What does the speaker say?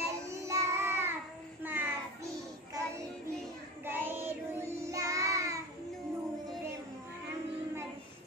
अल्लाह मा फी कल्बी गैरुल्लाह नूर मुहम्मद।